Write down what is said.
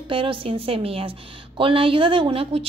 pero sin semillas. Con la ayuda de una cuchara.